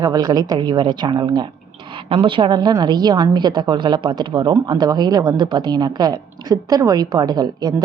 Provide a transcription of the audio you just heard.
தகவல்களை தழுவி வர சேனலுங்க. நம்ம சேனலில் நிறைய ஆன்மீக தகவல்களை பார்த்துட்டு வரோம். அந்த வகையில் வந்து பார்த்திங்கனாக்க சித்தர் வழிபாடுகள் எந்த